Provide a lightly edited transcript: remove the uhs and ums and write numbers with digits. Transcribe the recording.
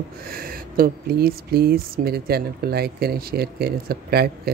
तो please please मेरे channel को लाइक करें, शेयर करें, सब्सक्राइब करें।